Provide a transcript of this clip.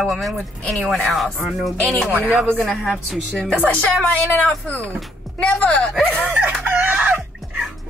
Woman with anyone else. I know, baby. You're never Anyone else. Gonna have to share. That's like sharing my In-N-Out food. Never.